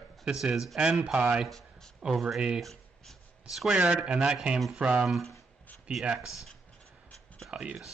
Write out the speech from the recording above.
This is n pi over a squared, and that came from the x values.